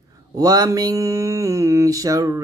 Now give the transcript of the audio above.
ওয়া মিন শাররি।